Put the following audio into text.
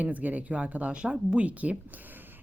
Gerekiyor arkadaşlar. Bu iki.